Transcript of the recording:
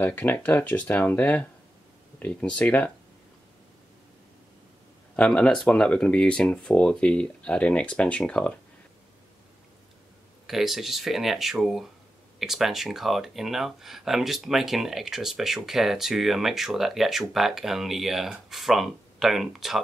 connector just down there. You can see that. And that's the one that we're going to be using for the add-in expansion card. Okay, so just fitting the actual expansion card in now. I'm just making extra special care to make sure that the actual back and the front don't touch.